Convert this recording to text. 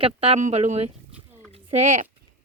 กับตำบ่ลุงเอ้ย แซ่บ.